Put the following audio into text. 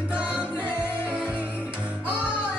Utan dig.